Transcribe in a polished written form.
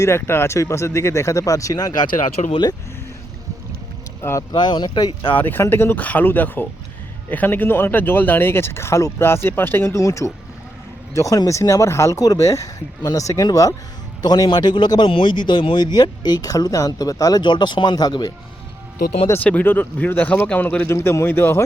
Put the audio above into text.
একটা আছে ওই পাশের দিকে, দেখাতে পারছি না গাছের আছড় বলে। আর প্রায় অনেকটাই। আর এখানটা কিন্তু খালু দেখো, এখানে কিন্তু অনেকটা জল দাঁড়িয়ে গেছে খালু, প্লাস এ পাশটা কিন্তু উঁচু। যখন মেশিনে আবার হাল করবে মানে সেকেন্ডবার, তখন এই মাটিগুলোকে আবার মই দিতে হয়, মই দিয়ে এই খালুতে আনতে হবে, তাহলে জলটা সমান থাকবে। তো তোমাদের সে ভিডিও দেখাবো কেমন করে জমিতে মই দেওয়া হয়।